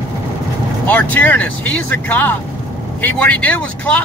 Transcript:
Or Tyrannus, he's a cop. What he did was clock.